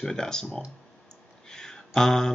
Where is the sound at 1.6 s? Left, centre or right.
Centre.